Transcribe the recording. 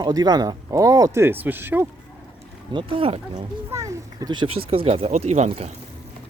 Od Iwana. O, ty, słyszysz ją? No tak, no. I tu się wszystko zgadza. Od Iwanka.